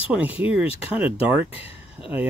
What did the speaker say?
This one here is kind of dark. I